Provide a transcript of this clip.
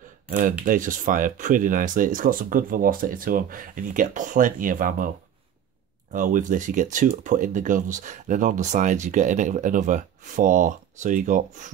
And they just fire pretty nicely. It's got some good velocity to them, and you get plenty of ammo. With this, you get 2 to put in the guns, and then on the sides you get another 4. So you got